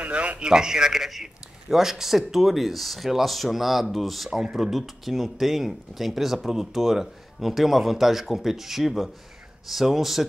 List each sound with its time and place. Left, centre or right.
0.0 s a sound: right
0.5 s speech: centre
4.3 s speech: centre